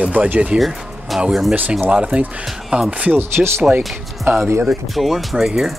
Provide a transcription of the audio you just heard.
A budget here. We were missing a lot of things. Feels just like the other controller right here.